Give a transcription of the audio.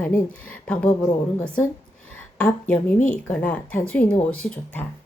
방법으로 옳은 것은 앞 여밈이 있거나 단수 있는 옷이 좋다.